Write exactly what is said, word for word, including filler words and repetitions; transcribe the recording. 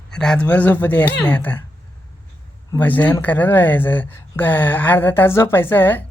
रातभर झोपू द्यायचं नाही आता. भजन करत राहायचं, ग- अर्धा तास झोपायचं.